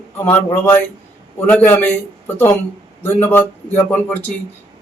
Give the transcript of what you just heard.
আমার বড় ভাই, ওনাকে আমি প্রথম ধন্যবাদ জ্ঞাপন করছি।